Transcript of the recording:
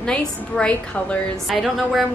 Nice bright colors. I don't know where I'm